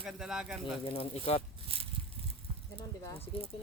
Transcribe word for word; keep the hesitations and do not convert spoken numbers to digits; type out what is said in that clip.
Dalagan ba? Eh, ganun, ikot. Ganon, di ba? Sige, okay.